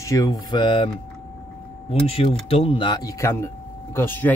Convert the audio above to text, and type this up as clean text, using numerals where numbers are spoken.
Once you've done that, you can go straight.